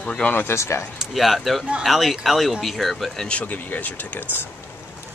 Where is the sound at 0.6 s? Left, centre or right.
Left.